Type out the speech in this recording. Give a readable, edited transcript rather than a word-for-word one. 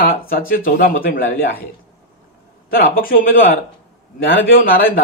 714 मतं मिळालेली आहेत. तर अपक्ष उमेदवार ज्ञानदेव नारायण.